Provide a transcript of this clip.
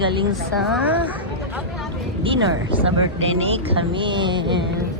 Galing sa dinner sa birthday ni Camille.